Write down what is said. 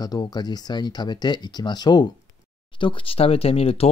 かどうか実際に食べていきましょう。一口食べてみると。